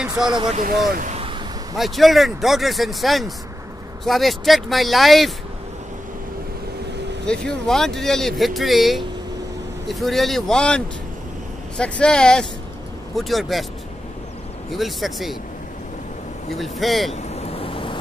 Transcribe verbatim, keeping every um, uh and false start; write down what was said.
All over the world, my children, daughters and sons. So I've staked my life. So if you want really victory, if you really want success, put your best. You will succeed. You will fail.